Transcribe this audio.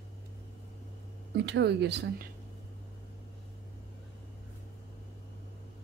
এটা হয়ে গেছে।